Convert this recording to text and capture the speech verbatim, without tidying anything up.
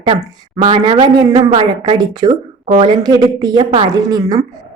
മാനവനെന്നും വഴക്കടിച്ചു കോലം കെടുത്തിയ പാരിൽ നിന്നും.